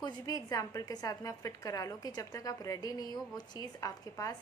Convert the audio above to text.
कुछ भी एग्जाम्पल के साथ में आप फिट करा लो कि जब तक आप रेडी नहीं हो वो चीज़ आपके पास।